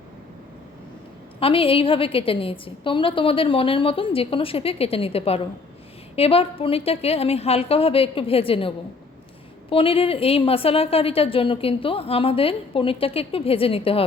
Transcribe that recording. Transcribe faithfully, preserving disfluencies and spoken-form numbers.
আমি এইভাবে কেটে নিয়েছি, তোমরা তোমাদের মনের মতন যে কোনো শেপে কেটে নিতে পারো। এবার পনিরটাকে আমি হালকাভাবে একটু ভেজে নেব। পনিরের এই মশলা কারিটার জন্য কিন্তু আমাদের পনিরটাকে একটু ভেজে নিতে হবে।